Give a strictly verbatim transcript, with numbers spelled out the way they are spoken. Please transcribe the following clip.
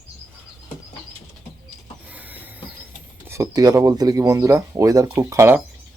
সত্যি কথা বলতে কি বন্ধুরা, ওয়েদার খুব খারাপ।